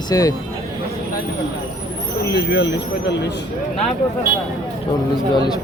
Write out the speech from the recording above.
40, 42, 45। 40, 42।